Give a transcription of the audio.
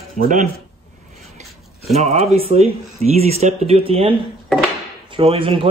We're done. So now obviously, the easy step to do at the end, throw these in place.